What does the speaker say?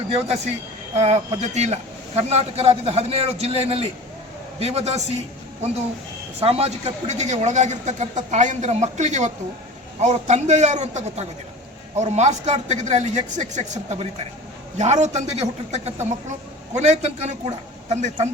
ದೇವದಾಸಿ ಪದ್ಧತಿ ಇಲ್ಲ. ಕರ್ನಾಟಕ ರಾಜ್ಯದ 17 ಜಿಲ್ಲೆಯಲ್ಲಿ ದೇವದಾಸಿ ಒಂದು ಸಾಮಾಜಿಕ ಪಿಡುಗಿಗೆ ಒಳಗಾಗಿರ್ತಕ್ಕಂಥ ತಾಯಂದಿರ ಮಕ್ಕಳಿಗೆ ಇವತ್ತು ಅವರ ತಂದೆ ಯಾರು ಅಂತ ಗೊತ್ತಾಗೋದಿಲ್ಲ. ಅವ್ರ ಮಾರ್ಕ್ಸ್ ಕಾರ್ಡ್ ತೆಗೆದ್ರೆ ಅಲ್ಲಿ XXX ಅಂತ ಬರೀತಾರೆ. ಯಾರೋ ತಂದೆಗೆ ಹುಟ್ಟಿರ್ತಕ್ಕಂಥ ಮಕ್ಕಳು ಕೊನೆ ತನಕನೂ ಕೂಡ ತಂದೆ.